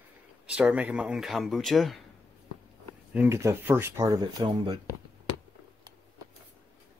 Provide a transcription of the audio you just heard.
Started making my own kombucha. I didn't get the first part of it filmed, but.